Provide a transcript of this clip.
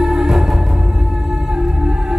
(no speech)